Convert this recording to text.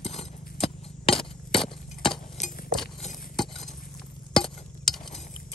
(no speech)